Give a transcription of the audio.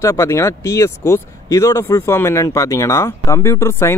பார்த்தீங்கன்னா DS course. இதோட full form என்னன்னு பார்த்தீங்கன்னா கம்ப்யூட்டர் சயின்ஸ்.